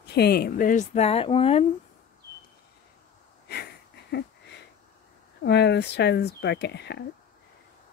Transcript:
Okay, there's that one. Well, let's try this bucket hat.